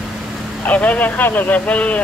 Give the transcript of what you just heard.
41 לגבי.